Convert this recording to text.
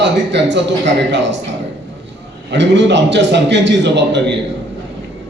आणि त्यांचा तो कार्यकाळ असणार आहे. आणि म्हणून आमच्या सारख्यांची जबाबदारी आहे.